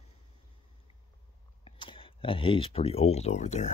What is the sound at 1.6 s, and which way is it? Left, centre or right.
Speech, centre.